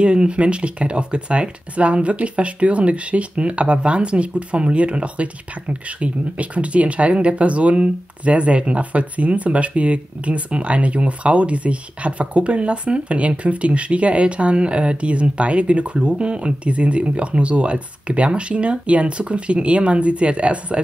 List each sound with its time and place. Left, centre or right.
0.0 s speech: right